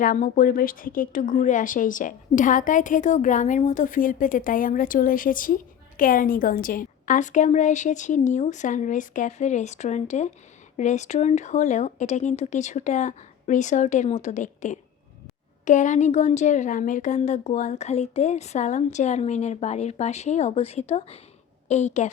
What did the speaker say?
গ্রাম্য পরিবেশ থেকে একটু ঘুরে আসাই যায়। ঢাকায় থেকেও গ্রামের মতো ফিল পেতে তাই আমরা চলে এসেছি কেরানীগঞ্জে। আজকে আমরা এসেছি new sunrise cafe রেস্টুরেন্টে। রেস্টুরেন্ট হলেও এটা কিন্তু কিছুটা রিসর্টের মতো দেখতে। কেরানীগঞ্জের রামেরকান্দা গোয়ালখালীতে সালাম চেয়ারম্যানের বাড়ির পাশেই অবস্থিত এই ক্যাফে।